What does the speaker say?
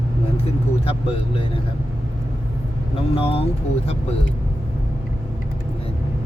เหมือนขึ้นภูทับเบิกเลยนะครับ น้องๆภูทับเบิก